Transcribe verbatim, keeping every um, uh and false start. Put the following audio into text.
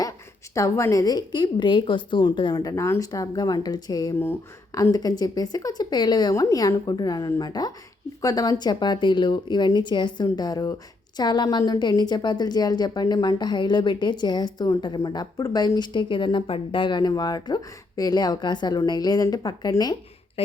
Stove అనేది break వస్తూ ఉంటుంది అనమాట. నాన్ స్టాప్గా వంటలు చేయము, అందుకని చెప్పేసి కొంచెం పేలవేమో నేను అనుకుంటున్నాను అనమాట. కొంతమంది చపాతీలు ఇవన్నీ చేస్తుంటారు. చాలామంది ఉంటే ఎన్ని చపాతీలు చేయాలి చెప్పండి, మంట హైలో పెట్టే చేస్తూ ఉంటారు అనమాట. అప్పుడు బై మిస్టేక్ ఏదన్నా పడ్డా కానీ వాటర్ పేలే అవకాశాలు ఉన్నాయి. లేదంటే పక్కనే.